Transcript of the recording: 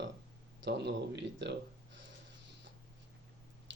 Даного відео.